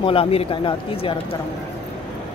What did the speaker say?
मौला अमीर कायनात की ज़ियारत कराऊँगा।